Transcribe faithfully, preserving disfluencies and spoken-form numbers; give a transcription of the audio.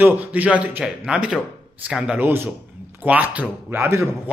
Dei giocatori, cioè un arbitro scandaloso, quattro, l'arbitro proprio.